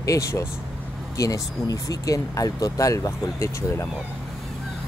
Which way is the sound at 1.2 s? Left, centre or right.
Left.